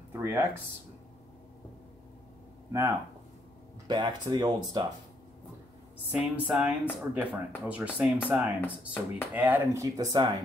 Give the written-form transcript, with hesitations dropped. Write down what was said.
3x. Now, back to the old stuff. Same signs or different? Those are same signs, so we add and keep the sign.